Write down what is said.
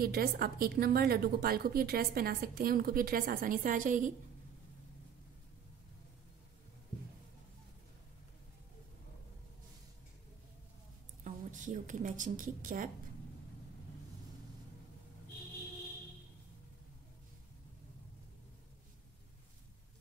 ये ड्रेस आप एक नंबर लड्डू गोपाल को भी ये ड्रेस पहना सकते हैं, उनको भी ड्रेस आसानी से आ जाएगी। और ये होगी मैचिंग की कैप।